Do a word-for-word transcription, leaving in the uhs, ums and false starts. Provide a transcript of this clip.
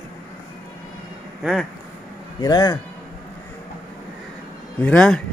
Ah, mira. Mira.